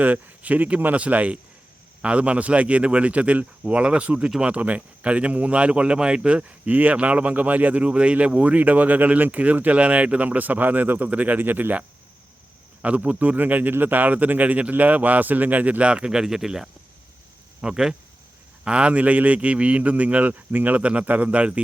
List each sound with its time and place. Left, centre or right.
0.0 s a man's voice: right
6.7 s a man's voice: right
8.5 s speech: right
12.8 s speech: right
15.8 s a man's voice: right